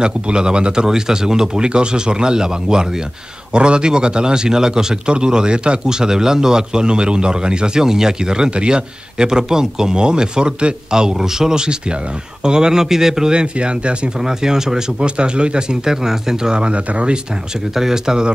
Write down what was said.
Na cúpula da banda terrorista, segundo publica o seu xornal La Vanguardia. O rotativo catalán sinala que o sector duro de ETA acusa de blando ao actual número un da organización, Iñaki de Rentería, e propón como home forte a Urrusolo Sistiaga. O goberno pide prudencia ante as informacións sobre supostas loitas internas dentro da banda terrorista. O secretario de Estado do